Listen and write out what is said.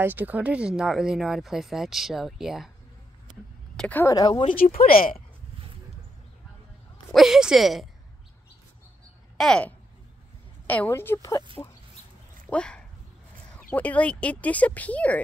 Guys, Dakota does not really know how to play fetch, so yeah. Dakota, where did you put it? Where is it? Hey. Hey, where did you put... What? What, like, it disappeared.